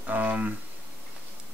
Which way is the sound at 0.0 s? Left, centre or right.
Right.